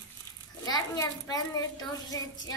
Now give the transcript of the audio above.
Chleb niezbędny do życia.